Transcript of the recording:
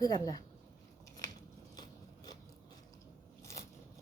คือกันจ้ะ